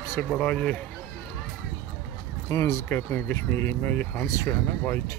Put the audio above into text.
सबसे बड़ा ये हंस कहते हैं कश्मीरी में, ये हंस जो है ना वाइट।